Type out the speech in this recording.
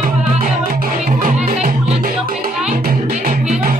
और आर्यावर्त हमेशा ऐसे ही बुलंदियों पे जाए। मेरी।